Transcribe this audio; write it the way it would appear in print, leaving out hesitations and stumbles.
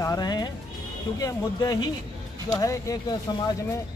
आ रहे हैं, क्योंकि मुद्दे ही जो है एक समाज में।